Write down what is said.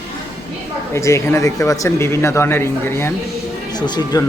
এই যে এখানে দেখতে পাচ্ছেন বিভিন্ন ধরনের ইনগ্রেডিয়েন্ট সুশির জন্য।